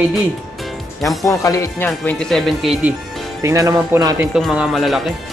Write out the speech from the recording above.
KD. Yan po ang kaliit niyan, 27 KD. Tingnan naman po natin itong mga malalaki.